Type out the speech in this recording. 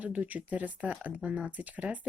412 хрестиків.